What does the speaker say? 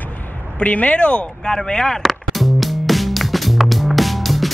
Primero, garbear.